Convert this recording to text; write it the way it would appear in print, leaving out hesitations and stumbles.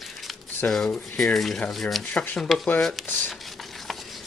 So here you have your instruction booklet.